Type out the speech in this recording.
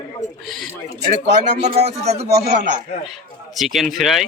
এটা কয় নাম্বার বানাচ্ছে তা তো বলবা না। Chicken fry.